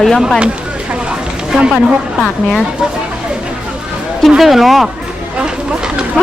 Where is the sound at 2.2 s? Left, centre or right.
Centre.